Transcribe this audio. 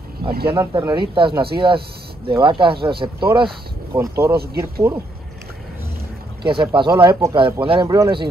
Aquí andan terneritas nacidas de vacas receptoras con toros Gyr puro, que se pasó la época de poner embriones y